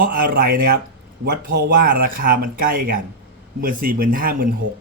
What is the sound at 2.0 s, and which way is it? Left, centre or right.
Speech, right.